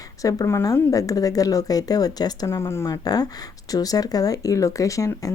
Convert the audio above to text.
So ఇప్పుడు మనం దగ్గర దగ్గరలోకి అయితే వచ్చేస్తున్నాం అనమాట. చూసారు కదా ఈ లొకేషన్.